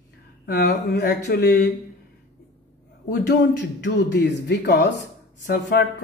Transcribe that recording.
Actually, we don't do this because sulfur